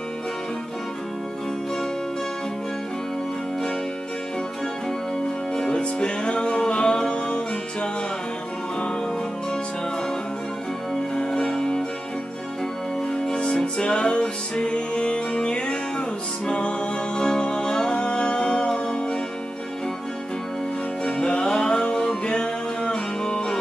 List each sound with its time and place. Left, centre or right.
5.6 s music: left
11.1 s music: centre
13.3 s music: left
21.0 s music: left